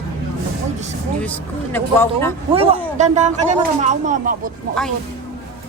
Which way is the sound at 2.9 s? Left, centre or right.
Right.